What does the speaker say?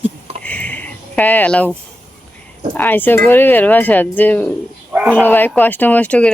খাই এলাও। আইসে গরিবের বাসা যে কোনো ভাই কষ্ট মষ্ট করে।